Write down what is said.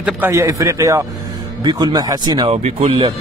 تبقى هي افريقيا بكل محاسنها وبكل.